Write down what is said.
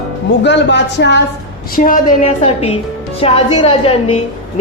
मुघल बादशहास शह देण्यासाठी शहाजी राजांनी.